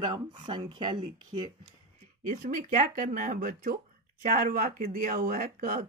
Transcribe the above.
क्रम संख्या लिखिए। इसमें क्या करना है बच्चों, चार वाक्य दिया हुआ है, क।